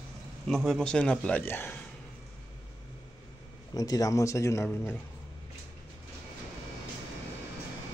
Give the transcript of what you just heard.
Nos vemos en la playa. Mentira, vamos a desayunar primero.